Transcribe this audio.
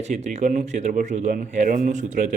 છે. ત્રિકોણનું ક્ષેત્રફળ શોધવાનું હેરોનનું સૂત્ર.